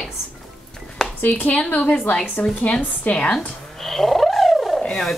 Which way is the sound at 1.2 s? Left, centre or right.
Left.